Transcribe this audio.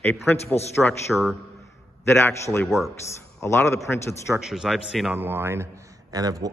A printable structure that actually works. A lot of the printed structures I've seen online and have